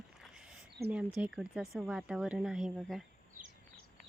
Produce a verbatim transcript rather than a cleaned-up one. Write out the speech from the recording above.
आणि आमच्या इकडचं असं वातावरण आहे बघा.